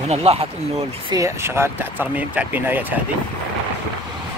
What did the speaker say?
هنا نلاحظ انه فيه اشغال تاع الترميم تاع البنايات هذه.